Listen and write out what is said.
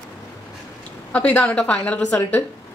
അപ്പോൾ ഇതാണ് കേട്ടോ ഫൈനൽ റിസൾട്ട്.